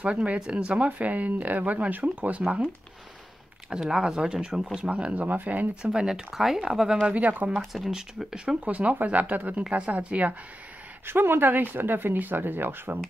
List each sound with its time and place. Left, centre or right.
0.0 s speech: right
3.7 s speech: centre
4.7 s speech: right
5.8 s speech: centre
7.0 s speech: right
7.5 s speech: centre
8.6 s speech: right
9.6 s speech: right
11.1 s speech: right